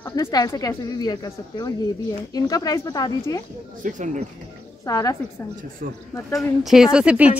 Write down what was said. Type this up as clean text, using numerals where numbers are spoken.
अपने स्टाइल से कैसे भी वियर कर सकते हो। ये भी है, इनका प्राइस बता दीजिए। 600। सारा 600। मतलब 600 से पीछे।